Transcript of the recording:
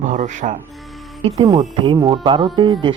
ভরসা। ইতিমধ্যেই মোট 12টি।